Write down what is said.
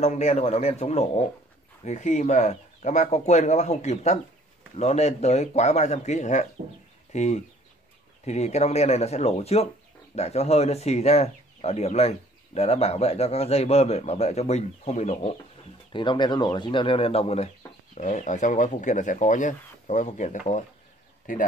Nong đen gọi nong đen chống nổ. Thì khi mà các bác có quên, các bác không kịp tắt, nó lên tới quá 300 kg chẳng hạn, thì cái nong đen này nó sẽ nổ trước để cho hơi nó xì ra ở điểm này, để nó bảo vệ cho các dây bơm này, bảo vệ cho bình không bị nổ. Thì nong đen chống nổ là chính là nong đen đồng rồi này. Đấy, ở trong gói phụ kiện là sẽ có nhé, trong gói phụ kiện sẽ có. Thì để